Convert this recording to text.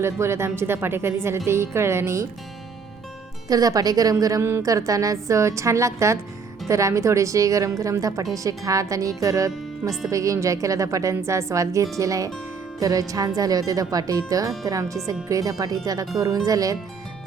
बोलत बोलत आमचे धपाटे कधी झाले तेही कळलं नाही. तर धपाटे गरम गरम करतानाच छान लागतात. तर आम्ही थोडेसे गरम गरम धपाटे असे खात आणि करत मस्तपैकी एन्जॉय केला, धपाट्यांचा स्वाद घेतलेला आहे. तर छान झाले होते धपाटे इथं. तर आमचे सगळे धपाटे इथं आता करून झाले आहेत.